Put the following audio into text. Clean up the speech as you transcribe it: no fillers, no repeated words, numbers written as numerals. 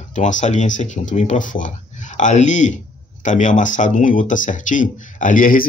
Tem uma saliência aqui, um tubinho para fora. Ali tá meio amassado um e o outro tá certinho. Ali é resistência.